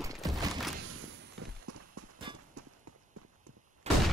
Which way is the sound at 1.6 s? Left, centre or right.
Right.